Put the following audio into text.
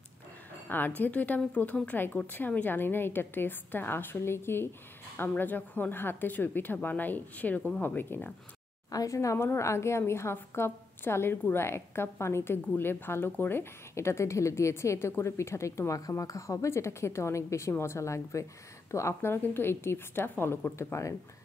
আর যেহেতু এটা আমি প্রথম ট্রাই করছি, আমি জানি না এটা টেস্টটা আসলে কি আমরা যখন হাতে চই পিঠা বানাই সেরকম হবে কিনা। আর এটা নামানোর আগে আমি হাফ কাপ চালের গুঁড়া 1 কাপ পানিতে গুলে ভালো করে এটাতে ঢেলে দিয়েছি। এতে করে পিঠাটা একটু মাখা মাখা হবে, যেটা খেতে অনেক বেশি মজা লাগবে। তো আপনারা কিন্তু এই টিপসটা ফলো করতে পারেন।